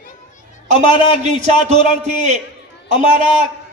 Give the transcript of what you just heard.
અમારા નીચા ધોરણથી અમારા.